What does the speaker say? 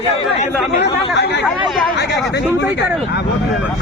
तुमचं विचारा.